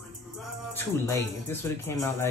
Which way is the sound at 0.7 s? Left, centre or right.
Centre.